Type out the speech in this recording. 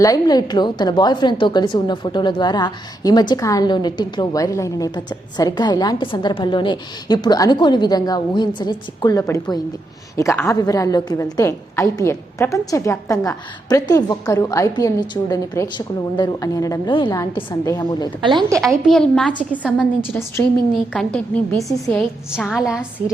Lime లైట్లో తన bye ఫ్రెండ్తో కలిసి ఉన్న ఫోటోల ద్వారా ఈ మధ్య కాలంలో నెట్టింట్లో వైరల్ అయిన నేపథ్యం. సరిగ్గా ఇలాంటి సందర్భంలోనే ఇప్పుడు అనుకోని విధంగా ఊహించని చిక్కుల్లో పడిపోయింది. ఇక ఆ వివరాల్లోకి వెళ్తే, ఐపీఎల్ ప్రపంచవ్యాప్తంగా ప్రతి ఒక్కరూ ఐపీఎల్ని చూడని ప్రేక్షకులు ఉండరు అని అనడంలో ఎలాంటి సందేహము లేదు. అలాంటి ఐపీఎల్ మ్యాచ్కి సంబంధించిన స్ట్రీమింగ్ని, కంటెంట్ని బీసీసీఐ చాలా సీరియస్.